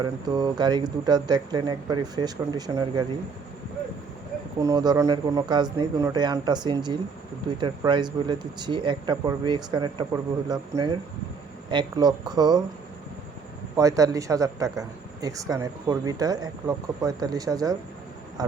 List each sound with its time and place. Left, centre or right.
0.0 s speech: centre
4.6 s speech: centre
13.7 s speech: centre